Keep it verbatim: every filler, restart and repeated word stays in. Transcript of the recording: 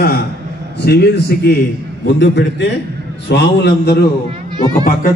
సివిల్స్కి ముందు పెడితే స్వాములందరూ ఒక పక్క.